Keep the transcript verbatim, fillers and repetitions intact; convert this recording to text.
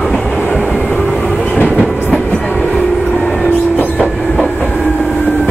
(no speech)